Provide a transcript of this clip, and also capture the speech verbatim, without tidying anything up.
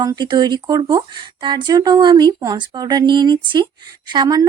রংটি তৈরি করব, তার জন্যও আমি পন্ডস পাউডার নিয়ে নিচ্ছি। সামান্য।